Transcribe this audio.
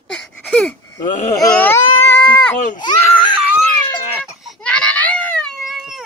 It's too close. No.